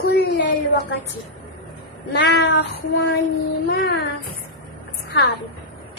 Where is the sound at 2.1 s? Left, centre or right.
Left.